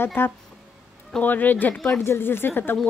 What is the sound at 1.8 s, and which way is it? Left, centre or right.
Speech, centre.